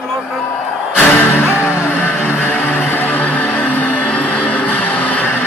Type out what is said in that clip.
(no speech)